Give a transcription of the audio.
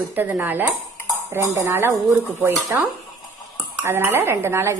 விட்டதுனால 2 நாளாக ஊருக்கு போயிட்டோம். அதனால் 2 நாளாக.